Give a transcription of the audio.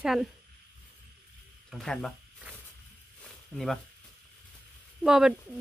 ຊັ້ນ. ສອງຊັ້ນບໍ່? ອັນນີ້ບໍ່? ບໍ່